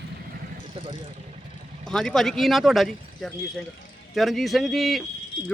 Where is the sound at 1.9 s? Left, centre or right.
Centre.